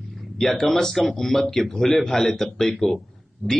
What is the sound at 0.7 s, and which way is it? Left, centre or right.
Speech, centre.